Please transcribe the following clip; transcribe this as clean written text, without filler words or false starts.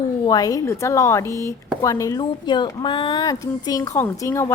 วยหรือจะหล่อดีกว่าในรูปเยอะมาก จริง ๆ ของจริงอะ